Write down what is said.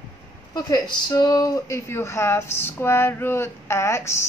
Okay, so if you have square root x